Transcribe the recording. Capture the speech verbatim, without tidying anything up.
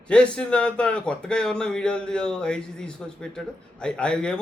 చేసిన తర్వాత కొత్తగా ఏమన్నా వీడియోలు ఐజీ తీసుకొచ్చి పెట్టాడు. అవి ఏమో.